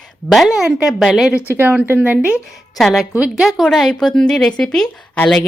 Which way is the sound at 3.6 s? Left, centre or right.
Centre.